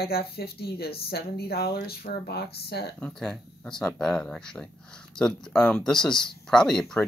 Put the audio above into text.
I got $50 to $70 for a box set. Okay, that's not bad actually. So this is probably a pretty.